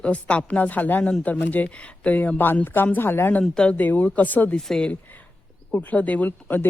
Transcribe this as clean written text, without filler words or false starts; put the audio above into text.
स्थापना झाल्यानंतर, म्हणजे ते बांधकाम झाल्यानंतर देऊळ कसं दिसेल, कुठलं देऊळ.